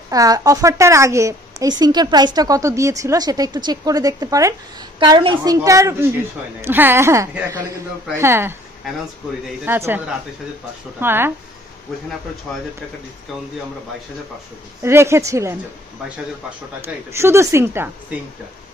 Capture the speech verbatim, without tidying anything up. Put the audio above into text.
অফারটার আগে এই সিঙ্কের প্রাইসটা কত দিয়েছিল সেটা একটু চেক করে দেখতে পারেন, কারণ এই সিঙ্কটার হ্যাঁ হ্যাঁ এখানে কিন্তু প্রাইস হ্যাঁ অ্যানাউন্স করি না, এটা আচ্ছা। আমাদের আঠাশ হাজার পাঁচশো টাকা। হ্যাঁ, ওইখানে আপনার ছয় হাজার টাকা ডিসকাউন্ট দিয়ে আমরা বাইশ হাজার পাঁচশো রেখেছিলেন। বাইশ হাজার পাঁচশো টাকা এটা শুধু সিঙ্কটা। সিঙ্কটা।